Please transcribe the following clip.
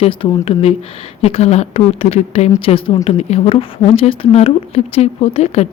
చేస్తూ ఉంటుంది. ఇక అలా 2-3 టైమ్స్ చేస్తూ ఉంటుంది. ఎవరు ఫోన్ చేస్తున్నారు, లిఫ్ట్ చేయకపోతే కట్.